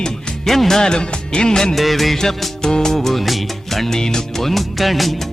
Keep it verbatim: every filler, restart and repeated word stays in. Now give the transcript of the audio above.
എന്നാലും ഇന്നെന്റെ വിഷപ്പൂവു നീ കണ്ണിനു പൊൻകണി.